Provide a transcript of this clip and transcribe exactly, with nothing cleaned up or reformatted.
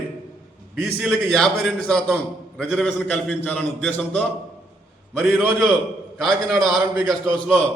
బీసీలకి యాభై రెండు శాతం రిజర్వేషన్ కల్పించాలనే ఉద్దేశంతో మరి ఈరోజు కాకినాడ ఆర్అండ్బి గెస్ట్ హౌస్లో.